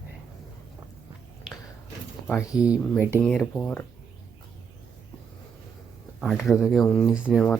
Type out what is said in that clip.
পাখি মেটিংয়ের পর 18 থেকে 19 দিনের মাথায়।